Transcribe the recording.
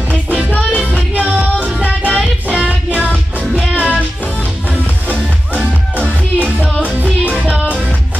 Вместе горы свернем, загоримся огнем. Yeah. Тик-ток, тик-ток.